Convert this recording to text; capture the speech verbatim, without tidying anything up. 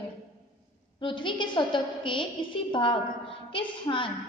पृथ्वी के सतह के किसी भाग के स्थान।